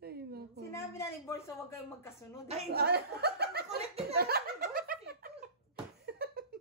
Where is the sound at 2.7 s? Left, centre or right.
Right.